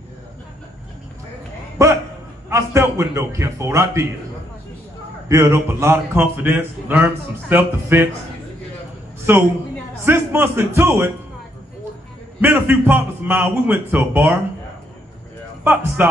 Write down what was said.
But I stuck with it though, kinfolk, I did. Built up a lot of confidence, learned some self-defense. So 6 months into it, me and a few partners of mine, we went to a bar, about the size.